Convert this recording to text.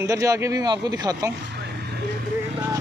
अंदर जाके भी मैं आपको दिखाता हूँ।